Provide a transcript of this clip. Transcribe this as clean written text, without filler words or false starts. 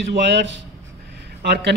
Wires are connected.